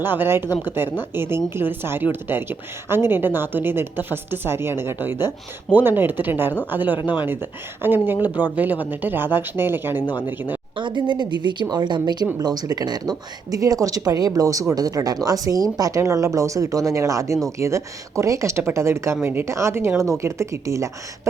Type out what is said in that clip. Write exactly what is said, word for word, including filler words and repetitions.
അവരായിട്ട് നമുക്ക് തരുന്ന ഏതെങ്കിലും ഒരു സാരി എടുത്തിട്ടായിരിക്കും. അങ്ങനെ എന്റെ നാത്തൂന്റെ നിന്ന് എടുത്ത ഫസ്റ്റ് സാരിയാണ് കേട്ടോ ഇത്. മൂന്നെണ്ണം എടുത്തിട്ടുണ്ടായിരുന്നു, അതിലൊരെണ്ണമാണിത്. അങ്ങനെ ഞങ്ങൾ ബ്രോഡ്വേയിൽ വന്നിട്ട് രാധാകൃഷ്ണയിലേക്കാണ് ഇന്ന് വന്നിരിക്കുന്നത്. ആദ്യം തന്നെ ദിവ്യയ്ക്കും അവളുടെ അമ്മയ്ക്കും ബ്ലൗസ് എടുക്കണമായിരുന്നു. ദിവ്യയുടെ കുറച്ച് പഴയ ബ്ലൗസ് കൊടുത്തിട്ടുണ്ടായിരുന്നു. ആ സെയിം പാറ്റേണിലുള്ള ബ്ലൗസ് കിട്ടുമെന്നാണ് ഞങ്ങൾ ആദ്യം നോക്കിയത്. കുറേ കഷ്ടപ്പെട്ട് അത് എടുക്കാൻ വേണ്ടിയിട്ട് ആദ്യം ഞങ്ങൾ നോക്കിയെടുത്ത് കിട്ടിയില്ല.